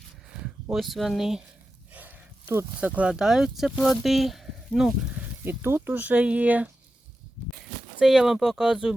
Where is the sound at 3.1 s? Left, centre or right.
Centre.